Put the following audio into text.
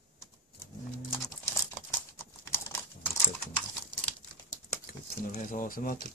이렇게 오픈을 해서 스마트.